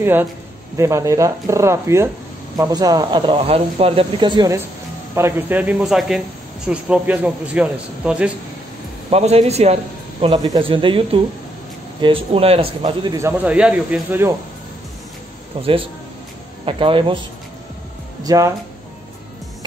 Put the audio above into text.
De manera rápida vamos a trabajar un par de aplicaciones para que ustedes mismos saquen sus propias conclusiones. Entonces vamos a iniciar con la aplicación de YouTube, que es una de las que más utilizamos a diario, pienso yo. Entonces acá vemos ya.